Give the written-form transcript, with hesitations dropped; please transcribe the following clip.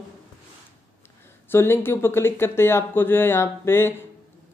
So link के ऊपर click करते ही आपको जो है यहाँ पे।